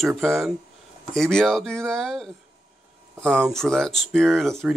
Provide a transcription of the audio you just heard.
Pen. Maybe I'll do that for that Spirit, a 3D.